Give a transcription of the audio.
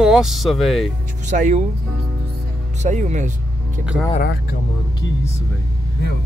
Nossa, velho. Tipo, saiu. Saiu mesmo. Quebrou. Caraca, mano, que isso, velho. Meu.